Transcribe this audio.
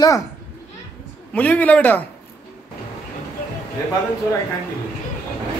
मुझे भी मिला बेटा। ये बादल छोरा खाएंगे।